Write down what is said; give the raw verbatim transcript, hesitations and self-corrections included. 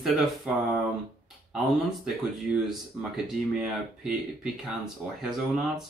Instead of um, almonds, they could use macadamia, pe pecans or hazelnuts.